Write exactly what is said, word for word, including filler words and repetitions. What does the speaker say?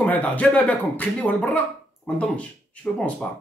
هذا جا باباكم تخليوه لبرا؟ ما نظنش، je pense pas.